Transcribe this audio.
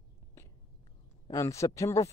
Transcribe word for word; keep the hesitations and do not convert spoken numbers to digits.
On September